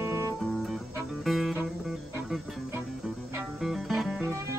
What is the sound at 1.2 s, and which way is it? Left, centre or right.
Music, centre.